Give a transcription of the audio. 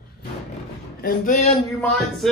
And then you might